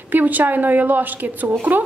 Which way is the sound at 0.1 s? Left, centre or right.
Right.